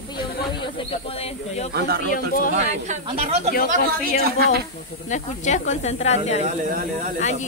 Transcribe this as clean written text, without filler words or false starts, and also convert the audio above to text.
Confío en vos y yo sé que podés. Yo confío en vos. Anda roto. Yo confío en vos. No escuché, concentrate. Dale, dale, dale, dale. Angie.